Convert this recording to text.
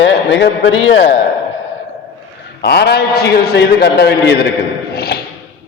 மிகப்பெரிய ஆராய்ச்சிகள் செய்து கட்ட வேண்டியது இருக்குது.